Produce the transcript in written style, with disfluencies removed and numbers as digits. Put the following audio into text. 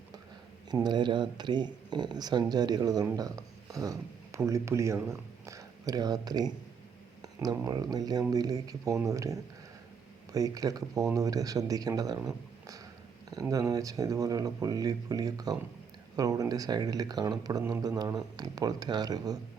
ഇന്നലെ രാത്രി സഞ്ചാരികൾ കണ്ട പുള്ളിപ്പുലിയാണ്. രാത്രി നമ്മൾ നെല്ലിയാമ്പതിയിലേക്ക് പോകുന്നവർ, ബൈക്കിലൊക്കെ പോകുന്നവർ ശ്രദ്ധിക്കേണ്ടതാണ്. എന്താണെന്ന് വെച്ചാൽ ഇതുപോലെയുള്ള പുള്ളിപ്പുലിയൊക്കെ റോഡിന്റെ സൈഡിൽ കാണപ്പെടുന്നുണ്ടെന്നാണ് ഇപ്പോഴത്തെ അറിവ്.